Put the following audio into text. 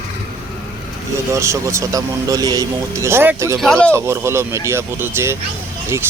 প্রিয় দর্শক ও শ্রোতা মণ্ডলী, এই মুহূর্তে সব থেকে বড় খবর হলো মেদিনীপুর যে রিক্সা।